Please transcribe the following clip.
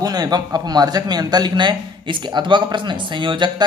एवं अपमार्जक में अंतर लिखना है। इसके अथवा का प्रश्न है, संयोजकता